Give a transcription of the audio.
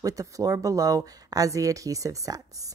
with the floor below as the adhesive sets.